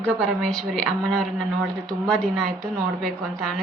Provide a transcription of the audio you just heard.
ಪರಮೇಶ್ವರಿ ಅಮ್ಮನವರನ್ನ ನೋಡದೆ ತುಂಬ ದಿನ ಆಯಿತು, ನೋಡಬೇಕು ಅಂತ.